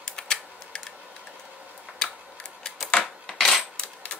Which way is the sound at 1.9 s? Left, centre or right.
Centre.